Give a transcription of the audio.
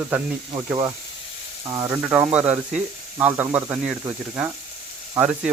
தண்ணி ஓகேவா? 2 டம்ளர் அரிசி, 4 டம்ளர் தண்ணி எடுத்து வச்சுருக்கேன். அரிசி.